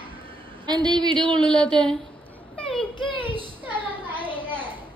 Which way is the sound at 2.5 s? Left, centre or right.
Centre.